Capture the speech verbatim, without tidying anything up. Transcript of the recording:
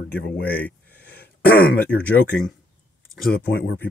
Give away that you're joking to the point where people